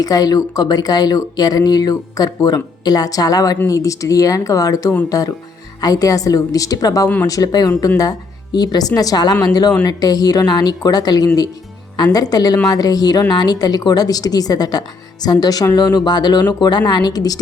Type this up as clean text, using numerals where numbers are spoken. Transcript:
కాయలు, కొబ్బరికాయలు, ఎర్రనీళ్లు, కర్పూరం ఇలా చాలా వాటిని దిష్టి తీయడానికి వాడుతూ ఉంటారు. అయితే అసలు దిష్టి ప్రభావం మనుషులపై ఉంటుందా? ఈ ప్రశ్న చాలా మందిలో ఉన్నట్టే హీరో నానికి కూడా కలిగింది. అందరి తల్లుల మాదిరే హీరో నాని తల్లి కూడా దిష్టి తీసేదట. సంతోషంలోనూ బాధలోనూ కూడా నానికి దిష్టి.